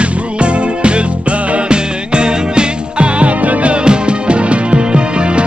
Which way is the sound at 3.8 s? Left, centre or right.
Right.